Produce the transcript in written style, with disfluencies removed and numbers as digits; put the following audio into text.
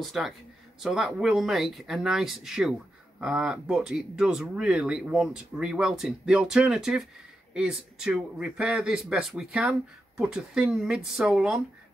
Stack. So that will make a nice shoe, but it does really want re-welting. The alternative is to repair this best we can, put a thin midsole on,